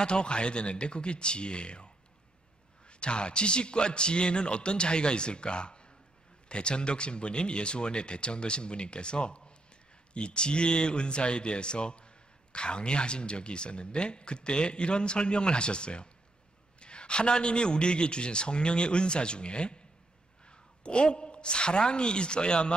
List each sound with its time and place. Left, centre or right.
0.0 s speech: left
2.9 s a woman's voice: left